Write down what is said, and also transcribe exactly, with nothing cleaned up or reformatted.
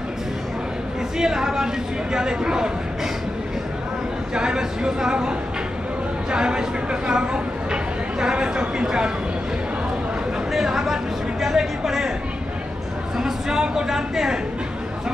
इसी इलाहाबाद विश्वविद्यालय की पौड़ है, चाहे वह सी ओ साहब हो, चाहे वह इंस्पेक्टर साहब हो, चाहे वह चौकी इंचार्ज हो, अपने इलाहाबाद विश्वविद्यालय की पढ़े हैं, समस्याओं को जानते हैं।